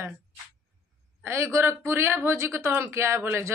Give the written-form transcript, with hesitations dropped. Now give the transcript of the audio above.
अरे गोरखपुरिया भौजी को तो हम क्या बोले।